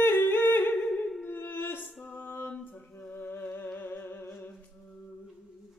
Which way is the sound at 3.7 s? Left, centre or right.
Left.